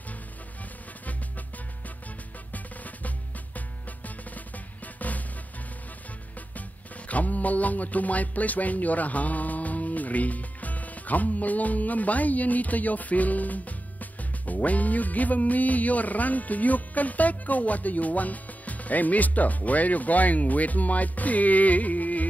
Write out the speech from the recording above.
Come along to my place when you're hungry. Come along and buy and eat your fill. When you give me your rent, you can take what you want. Hey, mister, where you going with my tea?